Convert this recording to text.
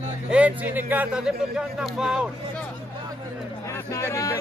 Έτσι είναι η κάρτα, δεν το κάνει ένα φάουλ.